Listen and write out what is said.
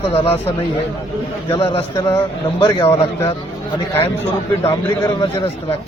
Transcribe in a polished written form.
झाला असं नाही आहे. त्याला रस्त्याला नंबर घ्यावा लागतात आणि कायमस्वरूपी डांबरीकरणाचे रस्ते लागतात.